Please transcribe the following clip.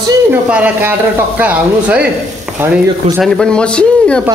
मसिनो पारा काटेर टक्क हाल्नुहोस् है। अनि यो खुर्सानी पनि मसिनो।